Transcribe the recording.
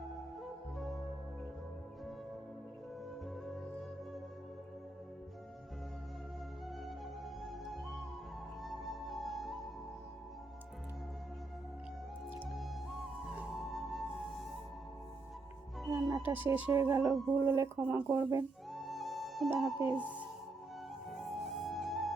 রান্নাটা শেষ হয়ে গেল। ভুল হলে ক্ষমা করবেন। খুদা হাফেজ।